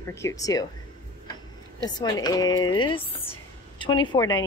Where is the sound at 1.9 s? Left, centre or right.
Centre.